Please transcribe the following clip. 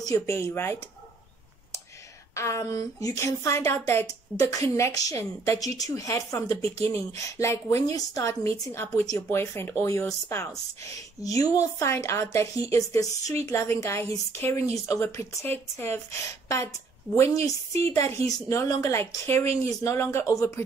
Your bae, right? You can find out that the connection that you two had from the beginning, like when you start meeting up with your boyfriend or your spouse, you will find out that he is this sweet, loving guy. He's caring, he's overprotective. But when you see that he's no longer like caring, he's no longer overprotective,